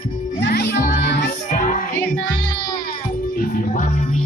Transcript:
Ayo. If you want.